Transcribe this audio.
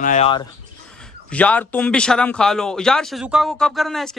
ना यार, यार तुम भी शर्म खा लो यार। शिज़ुका को कब करना है इसके?